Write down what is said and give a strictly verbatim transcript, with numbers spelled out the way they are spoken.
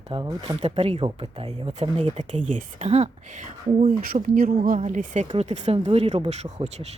Питала утром, тепер його питає. Оце в неї таке є. Ага. Ой, щоб не ругалися. Я кажу, ти в своєму дворі робиш, що хочеш.